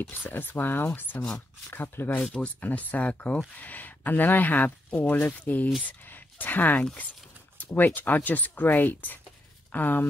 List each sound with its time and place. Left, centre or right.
0.1 s speech: left
2.3 s speech: left
6.8 s speech: left
7.5 s speech: left